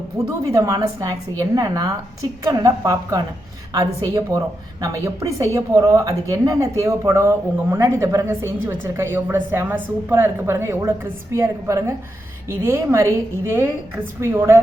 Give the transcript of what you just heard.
புது விதமான ஸ்நாக்ஸ் என்னன்னா சிக்கனில் பாப்கார்ன் அது செய்ய போகிறோம். நம்ம எப்படி செய்ய போகிறோம், அதுக்கு என்னென்ன தேவைப்படும், உங்கள் முன்னாடி இதை பாருங்கள் செஞ்சு வச்சுருக்கேன். எவ்வளோ செம சூப்பராக இருக்குது பாருங்கள், எவ்வளோ கிறிஸ்பியாக இருக்குது பாருங்கள். இதே மாதிரி இதே கிறிஸ்பியோட.